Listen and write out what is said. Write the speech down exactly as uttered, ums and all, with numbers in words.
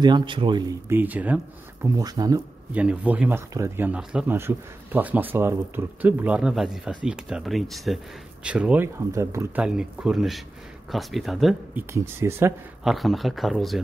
Judayam chiroyli, bejirim. Bu mashinani, ya'ni vahima qilib turadigan narsalar mana shu plastmassalar bo'lib turibdi. Bularni vazifasi ikkita. Birinchisi chiroy hamda brutalniy ko'rinish kasb etadi. Ikkinchisi esa har qanaqa korroziya.